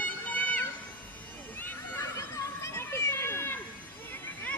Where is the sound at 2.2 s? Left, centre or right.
Left.